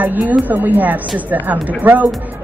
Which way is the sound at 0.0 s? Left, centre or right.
Right.